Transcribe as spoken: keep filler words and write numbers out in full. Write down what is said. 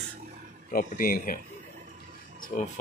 Property in here. So.